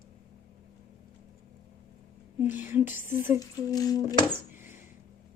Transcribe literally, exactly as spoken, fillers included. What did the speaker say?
Nie wiem, czy to tak powinno być.